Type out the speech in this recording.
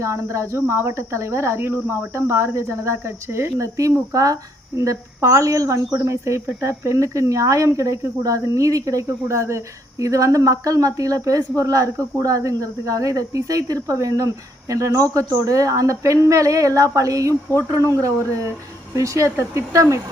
ஆனந்தராஜு, மாவட்ட தலைவர், அரியலூர் மாவட்டம், பாரதிய ஜனதா கட்சி. இந்த திமுக இந்த பாலியல் வன்கொடுமை செய்யப்பட்ட பெண்ணுக்கு நியாயம் கிடைக்கக்கூடாது, நீதி கிடைக்கக்கூடாது, இது வந்து மக்கள் மத்தியில் பேசுபொருளாக இருக்கக்கூடாதுங்கிறதுக்காக இதை திசை திருப்ப வேண்டும் என்ற நோக்கத்தோடு அந்த பெண் மேலேயே எல்லா பழியையும் போற்றணுங்கிற ஒரு விஷயத்தை திட்டமிட்டு.